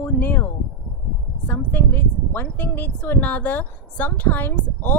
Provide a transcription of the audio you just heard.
Who knew? One thing leads to another. Sometimes all